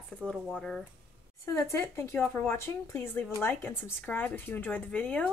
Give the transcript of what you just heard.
For the little water. So that's it. Thank you all for watching. Please leave a like and subscribe if you enjoyed the video.